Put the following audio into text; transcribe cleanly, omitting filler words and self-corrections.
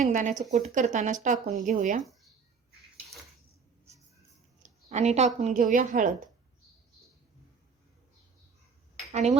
शेंगदाण्याचं कूट करतानाच टाकून घेऊया आणि टाकून घेऊया हळद. आणि.